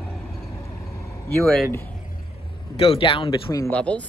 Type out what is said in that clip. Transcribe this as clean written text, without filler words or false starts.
You would go down between levels.